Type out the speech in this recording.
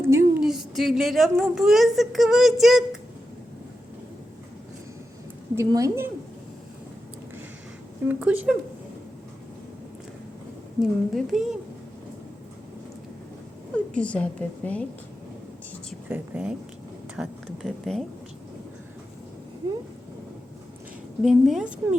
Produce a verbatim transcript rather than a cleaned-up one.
Dümdüz tüyleri ama burası kıvırcık. Değil mi annem? Değil mi kuzum? Değil mi bebeğim? O güzel bebek, cici bebek, tatlı bebek. Hı? Bembeyaz mı?